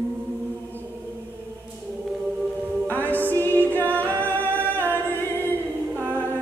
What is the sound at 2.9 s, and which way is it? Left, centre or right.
Music, left.